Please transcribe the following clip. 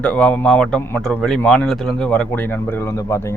மாவட்டம் மற்றும் வெளி மாநிலத்திலிருந்து வரக்கூடிய நண்பர்கள் வந்து பார்த்திங்கன்னா.